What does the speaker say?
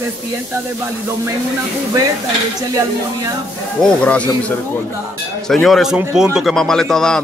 Se sienta de válido, en una cubeta y échele armonía. Oh, gracias, misericordia. Señores, un punto que mamá le está dando.